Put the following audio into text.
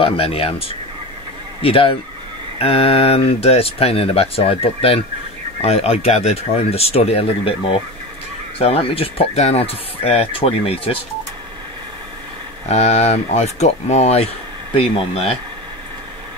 Many hams. You don't, and it's a pain in the backside, but then I gathered, I understood it a little bit more. So let me just pop down onto 20 meters. I've got my beam on there.